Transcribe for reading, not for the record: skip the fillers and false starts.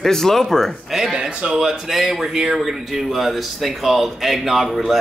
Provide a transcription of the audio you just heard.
It's Loper. Hey man, so today we're here, we're gonna do this thing called Eggnog Roulette.